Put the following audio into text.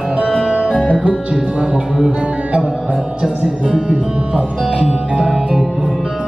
Ca khúc Chuyển qua mùa mưa, vâng, và chào diện với quý vị phẩm Chuyển qua mùa mưa.